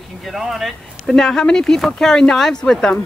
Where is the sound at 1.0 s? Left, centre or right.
Centre.